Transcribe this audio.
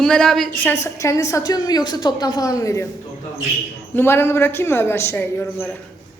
Bunları abi sen kendin satıyor musun yoksa toptan falan mı veriyorsun? Toptan veriyoruz abi. Numaranı bırakayım mı abi aşağıya yorumlara?